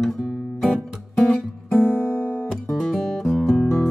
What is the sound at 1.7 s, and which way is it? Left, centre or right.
Guitar, right.